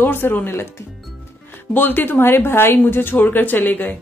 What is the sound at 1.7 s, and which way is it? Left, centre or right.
A woman's voice, left.